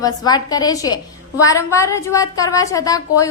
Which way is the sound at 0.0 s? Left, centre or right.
Centre.